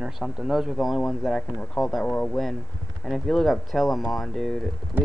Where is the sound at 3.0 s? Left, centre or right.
Centre.